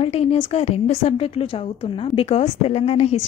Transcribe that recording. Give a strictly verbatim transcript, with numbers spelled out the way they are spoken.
సైమల్టేనియస్గా రెండు సబ్జెక్టులు చదువుతున్నా, because Telangana history.